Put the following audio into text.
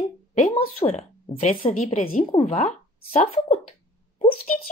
pe măsură. Vreți să vi prezint cumva? S-a făcut. Poftiți!